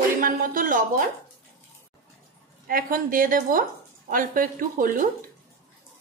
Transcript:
পরিমাণ মতো লবণ। এখন দিয়ে দেব অল্প একটু হলুদ।